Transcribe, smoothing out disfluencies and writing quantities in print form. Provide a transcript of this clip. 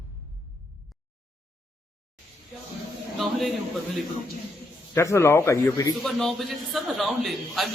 Round ले रही हूँ ऊपर में labour room. That's lock है जी ओपीडी। सुबह 9 बजे से सर मैं राउंड ले रही हूँ।